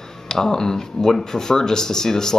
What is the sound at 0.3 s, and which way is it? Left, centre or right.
Speech, centre.